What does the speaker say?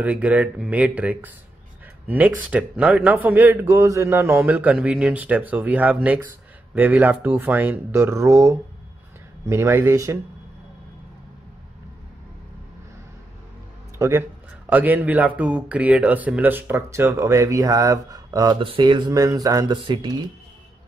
Regret matrix. Next step, now from here it goes in a normal convenient step. So we have next where we'll have to find the row minimization. Okay, again we'll have to create a similar structure where we have the salesmen and the city.